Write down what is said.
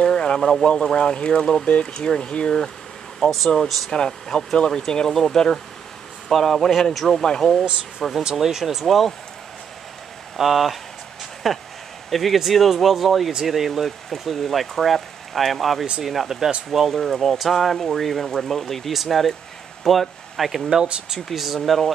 And I'm going to weld around here a little bit, here and here. Also, just kind of help fill everything in a little better. But I went ahead and drilled my holes for ventilation as well. If you can see those welds all, you can see they look completely like crap. I am obviously not the best welder of all time or even remotely decent at it, but I can melt two pieces of metal.